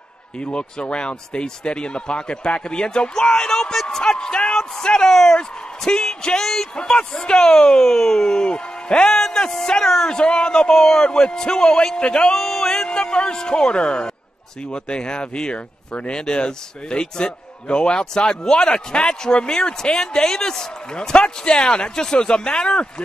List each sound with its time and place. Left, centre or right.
0.4 s speech: left; by 6.7 s centre
6.7 s speech: left
8.4 s speech: left
9.1 s speech: centre
10.0 s speech: left
10.7 s speech: centre
11.1 s speech: left
12.4 s a sound: centre
13.1 s speech: left